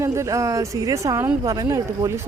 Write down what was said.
എന്ത് സീരിയസ് ആണെന്ന് പറയുന്നത് കേട്ടു പോലീസ്.